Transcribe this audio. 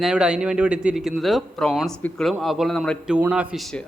ഞാൻ ഇവിടെ അതിന് വേണ്ടി എടുത്തിരിക്കുന്നത് പ്രോൺസ് പിക്കിളും അതുപോലെ നമ്മുടെ ട്യൂണ ഫിഷ്.